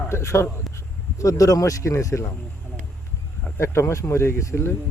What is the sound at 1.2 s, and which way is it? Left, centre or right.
Speech, left.